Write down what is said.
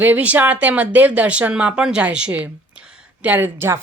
વેવિશાળ તેમજ દેવ દર્શનમાં પણ જાય છે. ત્યારે.